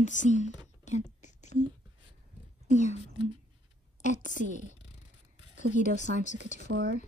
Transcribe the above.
Etsy, Etsy, yeah, Etsy. Cookie dough slime 64.